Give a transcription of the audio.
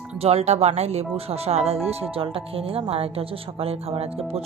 জলটা বানাই লেবু শসা আদা দিয়ে, সেই জলটা খেয়ে নিলাম। আর এটা হচ্ছে সকালের খাবার। আজকে।